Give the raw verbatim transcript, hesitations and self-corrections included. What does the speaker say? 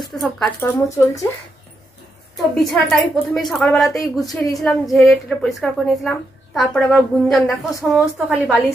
সব কাজকর্ম চলছে। তো বিছানাটা আমি প্রথমে সকালবেলাতেই গুছিয়ে নিয়েছিলাম, ঝেড়ে টেরে পরিষ্কার করে নিয়েছিলাম। তারপরে আবার গুঞ্জন দেখো সমস্ত খালি বালিশ।